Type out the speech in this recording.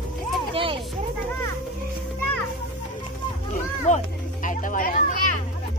Boy. Ay, tama na.